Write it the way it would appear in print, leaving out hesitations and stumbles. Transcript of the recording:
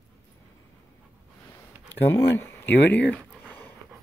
Come on, give it here.